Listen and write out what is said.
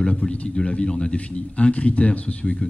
La politique de la ville en a défini un critère socio-économique.